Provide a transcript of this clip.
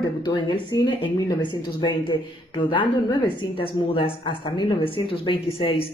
Debutó en el cine en 1920, rodando 9 cintas mudas hasta 1926.